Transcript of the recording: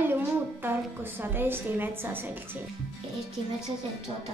Palju muud tarkust saad Eesti Metsaseltsilt. Eesti Metsaselts ootab.